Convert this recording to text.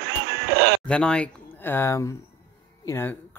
Then I, you know,